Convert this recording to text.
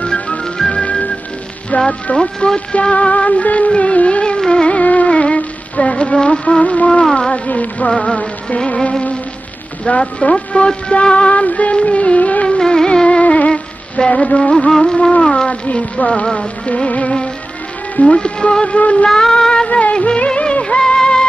रातों को चांदनी में पहरों हमारी बातें, रातों को चांदनी में पहरों हमारी बातें, मुझको रुला रही है।